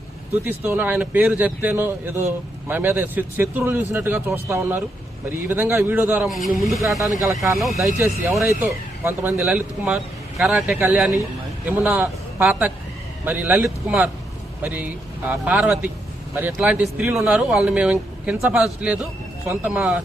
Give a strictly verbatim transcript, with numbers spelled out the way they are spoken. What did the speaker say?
స్తుతిస్తూనో ఆయన పేరు చెప్తేనో ఏదో మా మీద శ- శత్రువులు చూసినట్టుగా చూస్తా ఉన్నారు. మరి ఈ విధంగా వీడియో ద్వారా మేము ముందుకు రావడానికి గల కారణం, దయచేసి ఎవరైతే కొంతమంది లలిత్ కుమార్, కరాటే కళ్యాణి, యమునా పాతక్, మరి లలిత్ కుమార్, మరి ఆ, పార్వతి, మరి ఎట్లాంటి స్త్రీలు ఉన్నారు, వాళ్ళని మేము కించపరచలేదు. సొంత మా.